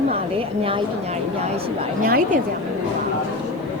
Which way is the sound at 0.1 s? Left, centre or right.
Centre.